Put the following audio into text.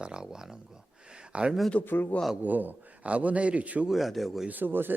라고 하는 거. 알매도 불구하고 아브넬이 죽어야 되고 이스보셋.